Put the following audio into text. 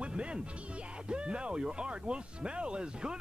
With mint. Yes. Now your art will smell as good.